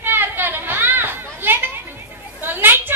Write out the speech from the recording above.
कर, हाँ। कर ले। तो नहीं।